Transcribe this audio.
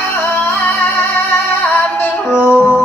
Winding road.